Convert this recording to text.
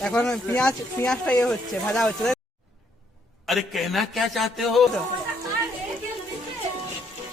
এখন পেঁয়াজটা ইয়ে হচ্ছে, ভাজা হচ্ছে, তাই अरे कहना क्या चाहते हो? তো?